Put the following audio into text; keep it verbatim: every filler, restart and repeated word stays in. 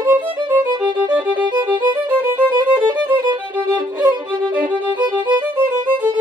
(no speech)